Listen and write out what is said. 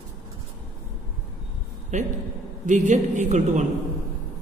Right? We get equal to 1.